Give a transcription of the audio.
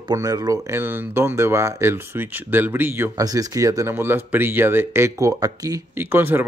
Ponerlo en donde va el switch del brillo. Así es que ya tenemos la perilla de eco aquí y conservamos.